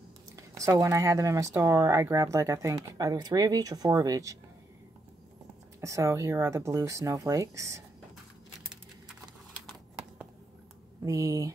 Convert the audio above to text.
So when I had them in my store, I grabbed like I think either 3 of each or 4 of each. So here are the blue snowflakes. The